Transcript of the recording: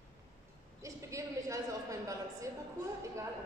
Ich begebe mich also auf meinen Balancierparcours, egal ob